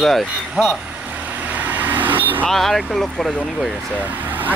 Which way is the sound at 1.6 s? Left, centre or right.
Right.